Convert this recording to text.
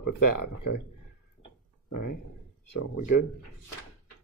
With that, okay? All right, so we good?